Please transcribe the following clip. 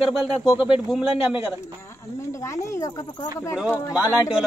రూపాయల కోకపేట భూములన్నీ అమ్మే కదా. అమ్మిండు కానీ ఇప్పుడు మాలాంటి వాళ్ళ.